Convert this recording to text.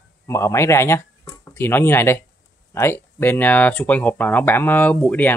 Mở máy ra nhá, thì nó như này đây. Đấy, bên xung quanh hộp là nó bám bụi đen.